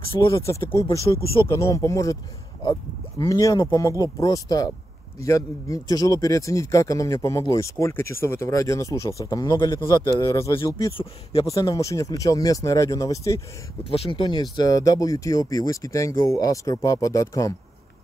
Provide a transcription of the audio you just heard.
Сложится в такой большой кусок, оно вам поможет. Мне оно помогло просто, я тяжело переоценить, как оно мне помогло и сколько часов этого радио наслушался. Там много лет назад я развозил пиццу, я постоянно в машине включал местное радио новостей. Вот в Вашингтоне есть WTOP, Whiskey Tango Oscar Papa.com.